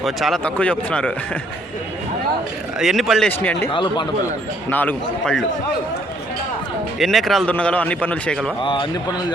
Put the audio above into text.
చాలా తక్కువ చెప్తున్నారు. ఎన్ని పళ్ళు వేసినాయి అండి? 4 పంట. 4 పళ్ళు. ఎన్ని ఎకరాలు దున్నగలవు? అన్ని పనులు చేయగలవా? అన్ని పనులు.